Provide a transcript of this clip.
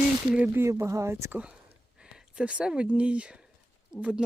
Скільки грибів багацько. Це все в одному.